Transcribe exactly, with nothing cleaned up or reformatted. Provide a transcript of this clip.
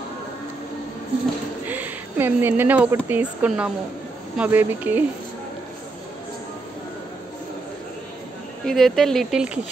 మేము నిన్ననే ఒకటి తీసుకున్నాము మా బేబీకి. ఇదైతే లిటిల్ కిచెన్.